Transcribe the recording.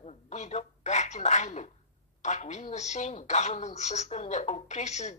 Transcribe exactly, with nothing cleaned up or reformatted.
We don't bat an eyelid. But we're in the same government system that oppresses.